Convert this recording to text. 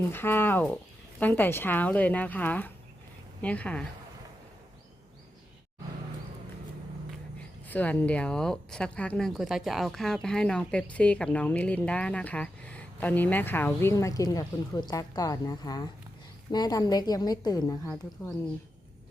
ข้าวตั้งแต่เช้าเลยนะคะ เนี่ยค่ะ ส่วนเดี๋ยวสักพักหนึ่งครูตั๊กจะเอาข้าวไปให้น้องเป๊ปซี่กับน้องมิลินดานะคะ ตอนนี้แม่ขาววิ่งมากินกับคุณครูตั๊กก่อนนะคะ แม่ดำเล็กยังไม่ตื่นนะคะ ทุกคน